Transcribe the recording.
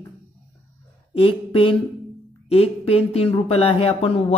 एक पेन 3 रुपयाला आहे. आपण.